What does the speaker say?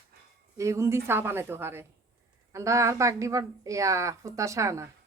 এগুন দি চা বানাইতে পারে। আন্ডা আর বাগদি বা ইয়া হতাশা না।